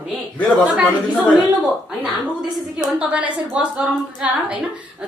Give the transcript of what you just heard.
मेरो भर्सन भन्नु हिजो मिल्नुभयो होइन। हाम्रो उद्देश्य चाहिँ के हो भने तपाईँलाई यसरी बहस गराउनुको कारण होइन।